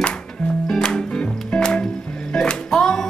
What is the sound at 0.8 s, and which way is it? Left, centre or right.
Music, centre.